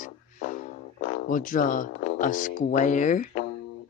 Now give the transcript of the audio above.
We'll draw a square.